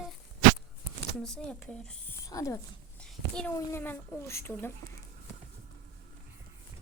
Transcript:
Atımızı yapıyoruz. Hadi bakalım. Yeni oyun hemen oluşturdum.